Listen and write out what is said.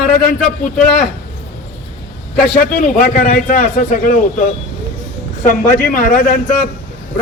महाराजांचा पुतळा कशातून उभा करायचा असं सगळं होतं. संभाजी महाराजांचा.